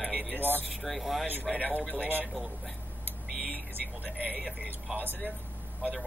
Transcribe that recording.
He walks a straight line, he's going to pull to the left a little bit. B is equal to A if A is positive. Otherwise,